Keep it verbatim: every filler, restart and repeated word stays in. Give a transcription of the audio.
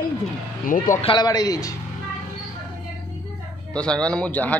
ମୁଁ ପଖାଳ ବାଡ଼େଇ ଦେଇଛି। ତ ସାଙ୍ଗମାନେ, ମୁଁ ଯାହା।